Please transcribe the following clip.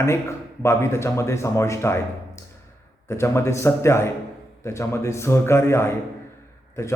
अनेक बाबी त्याच्यामध्ये समाविष्ट आहेत. त्याच्यामध्ये सत्य आहे, त्याच्यामध्ये सहकार्य आहे. त्याच्या.